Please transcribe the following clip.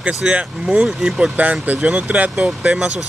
Que sea muy importante. Yo no trato temas sociales.